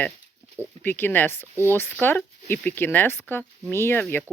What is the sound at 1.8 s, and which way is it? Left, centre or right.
Speech, left.